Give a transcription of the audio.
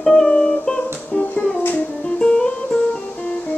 (no speech)